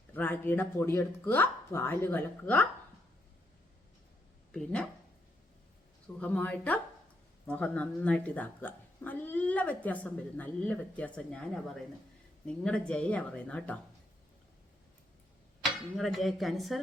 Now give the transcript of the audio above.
റാഗിയുടെ പൊടിയെടുക്കുക, പാല് കലക്കുക, പിന്നെ സുഖമായിട്ട് മുഖം നന്നായിട്ട് ഇതാക്കുക. നല്ല വ്യത്യാസം വരും, നല്ല വ്യത്യാസം. ഞാനാ പറയുന്നത്, നിങ്ങളുടെ ജയ പറയുന്നത് കേട്ടോ. നിങ്ങളുടെ ജയക്ക് അനുസരണം.